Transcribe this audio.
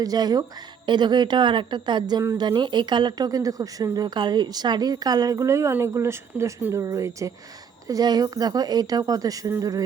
যাই হোক, এই দেখো এটাও আর একটা তাঁত জামদানি, এই কালারটাও কিন্তু খুব সুন্দর। শাড়ির কালারগুলোই অনেকগুলো সুন্দর সুন্দর রয়েছে। তো যাই হোক, দেখো এটাও কত সুন্দর।